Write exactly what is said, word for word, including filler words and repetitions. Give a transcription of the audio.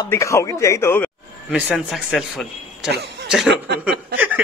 आप दिखाओगे तो यही तो होगा। मिशन सक्सेसफुल, चलो चलो।